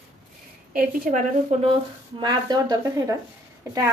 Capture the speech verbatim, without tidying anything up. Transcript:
এই পিঠে বানানোর কোনো মাপ দেওয়ার দরকার হয় না, এটা।